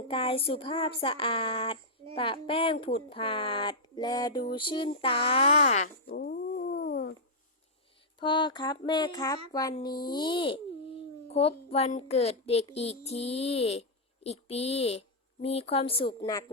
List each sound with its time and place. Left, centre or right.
0.1 s speech: centre
8.2 s a child's voice: centre